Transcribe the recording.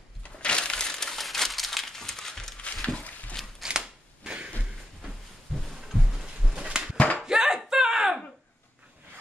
Fem!